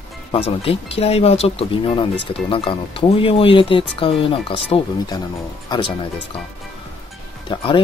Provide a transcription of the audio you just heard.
まあその電気代はちょっと微妙なんですけど、なんか灯油を入れて使うなんかストーブみたいなのあるじゃないですか。で、あれ。